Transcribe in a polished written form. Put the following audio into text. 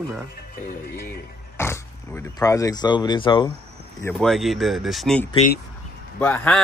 Now. Hell yeah. With the projects over this hoe, your boy get the sneak peek behind.